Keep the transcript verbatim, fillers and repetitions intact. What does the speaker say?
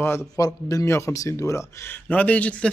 هذا بفرق بال مية وخمسين دولار. هذا يجي.